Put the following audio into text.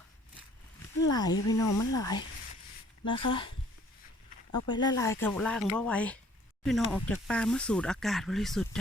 มันหลายพี่น้อง มันหลายนะคะ เอาไปละลายกับล้างบ่ไหว พี่น้อง ออกจากป่ามาสูดอากาศบริสุทธิ์จ้ะ